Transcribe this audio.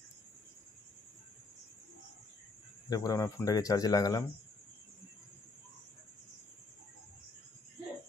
এরপর আমরা ফোনটাকে চার্জে লাগালাম।